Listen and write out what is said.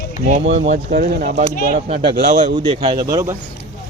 મોમોએ મોજ કરે છે ને આ બાજુ બરફના ઢગલા હોય એવું દેખાય છે, બરોબર.